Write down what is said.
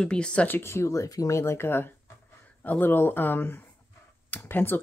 Would be such a cute if you made like a little pencil.